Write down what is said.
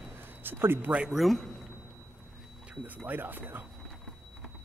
It's a pretty bright room. Turn this light off now.